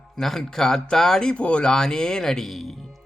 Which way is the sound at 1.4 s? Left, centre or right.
Left.